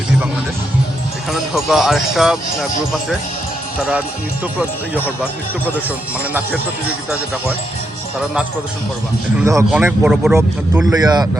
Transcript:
বাংলাদেশ। এখানে দেখো আরেকটা গ্রুপ আছে, তারা নৃত্য ইয়ে করবা, নৃত্য প্রদর্শন মানে নাচের প্রতিযোগিতা যেটা হয়, তারা নাচ প্রদর্শন করবা। এখানে দেখো অনেক বড় বড় তুল লইয়া।